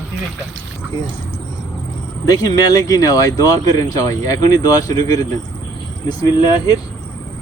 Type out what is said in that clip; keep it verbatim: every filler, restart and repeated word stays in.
ঠিক আছে, দেখি মেলে কি না ভাই, দোয়া করেন সবাই, এখনই দোয়া শুরু করে দেন। বিসমিল্লাহির।